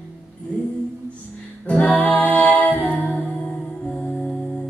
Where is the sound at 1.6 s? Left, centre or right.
Left.